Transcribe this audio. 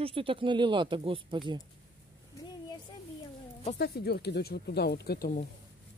Что ж ты так налила-то, господи? Блин, я вся белая. Поставь ведерки, дочь, вот туда, вот к этому.